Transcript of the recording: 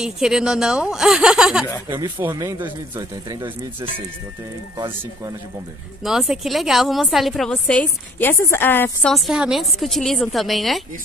Querendo ou não. Eu me formei em 2018, eu entrei em 2016, então eu tenho quase 5 anos de bombeiro. Nossa, que legal, vou mostrar ali pra vocês. E essas são as ferramentas que utilizam também, né?